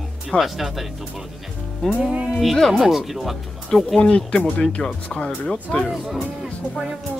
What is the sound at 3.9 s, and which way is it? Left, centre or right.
Speech, left.